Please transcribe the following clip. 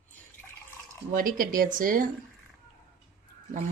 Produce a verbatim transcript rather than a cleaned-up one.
வடிகட்டியாச்சு. நம்ம.